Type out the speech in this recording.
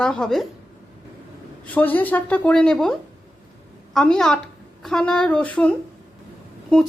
হবে। সজনে শাকটা করে নেব। আমি 8খানা রসুন।